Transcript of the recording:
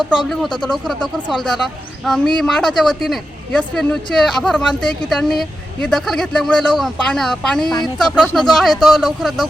Problem होता तो लवकरात लवकर सॉल्व्ह झाला. मी म्हाडाच्या वतीने SPN न्यूजचे आभार मानते की त्यांनी ही दखल घेतल्यामुळे पाणीचा प्रश्न जो आहे तो लवकरात लवकर.